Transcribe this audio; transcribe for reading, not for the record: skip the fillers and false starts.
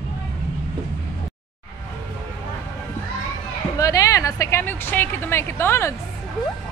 Lorena, você quer milkshake do McDonald's? Uhum.